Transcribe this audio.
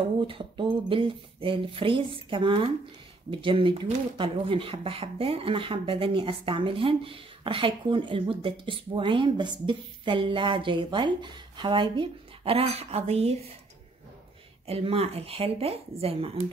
تحطوه بالفريز كمان، بتجمدوه وتطلعوهن حبة حبة. أنا حابة ذني أستعملهن، راح يكون المدة أسبوعين بس بالثلاجة يظل حبايبي. راح أضيف الماء الحلبة زي ما أنتم.